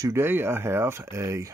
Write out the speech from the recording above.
Today I have a